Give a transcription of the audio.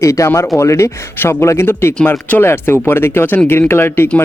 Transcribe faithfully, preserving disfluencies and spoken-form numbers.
এটা আমার অলরেডি সবগুলো কিন্তু টিক মার্ক চলে আসছে। উপরে দেখতে পাচ্ছেন green colour tick mark.